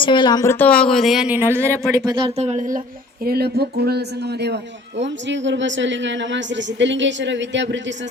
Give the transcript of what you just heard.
ಅಮೃತವಾಗುವುದಯ್ಯ, ನೀನೊಲಿದರೆ ಪಡಿ ಪದಾರ್ಥಗಳೆಲ್ಲ ಇರಲಪ್ಪು ಕೂಡಲ ಸಂಗಮ ದೇವ. ಓಂ ಶ್ರೀ ಗುರು ಬಸವಲಿಂಗಾಯ ನಮಃ. ಶ್ರೀ ಸಿದ್ಧಲಿಂಗೇಶ್ವರ ವಿದ್ಯಾಭಿವೃದ್ಧಿ ಸಂಸ್ಥೆ.